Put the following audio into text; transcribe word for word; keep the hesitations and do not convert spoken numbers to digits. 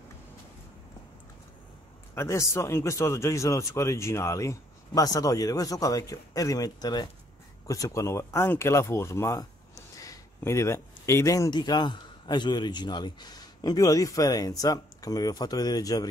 Adesso in questo caso già ci sono questi qua originali, basta togliere questo qua vecchio e rimettere questo qua nuovo. Anche la forma, vedete, è identica ai suoi originali. In più la differenza, come vi ho fatto vedere già prima,